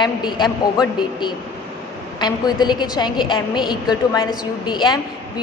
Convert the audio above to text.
M dm over dt। M को इधर लेके जाएंगे, ma equal to minus u dm।